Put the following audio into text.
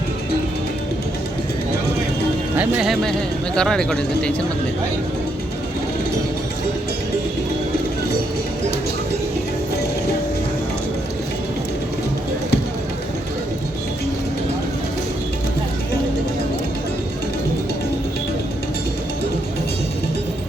है, मैं कर रहा रिकॉर्ड, टेंशन मत ले।